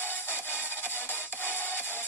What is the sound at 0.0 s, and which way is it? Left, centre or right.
Music, left.